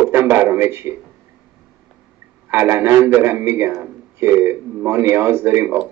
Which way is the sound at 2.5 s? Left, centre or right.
Right.